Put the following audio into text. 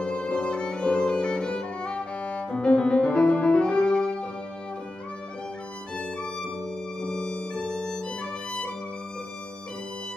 (no speech)